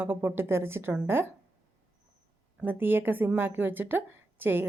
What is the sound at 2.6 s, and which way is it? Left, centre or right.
A woman's voice, right.